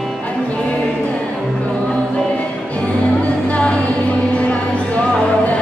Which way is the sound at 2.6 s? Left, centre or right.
Left.